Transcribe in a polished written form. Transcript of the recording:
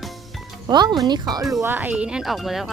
โอ้วันนี้เขาเอารั้วไอ้นั่นออกหมดแล้วอะ